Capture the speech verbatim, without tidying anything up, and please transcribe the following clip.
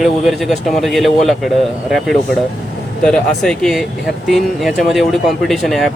उबेरचे customer गेले ओलाकडं, रॅपिडोकडं. तर असं आहे की ह्या तीन ह्याच्यामध्ये एवढी कॉम्पिटिशन आहे.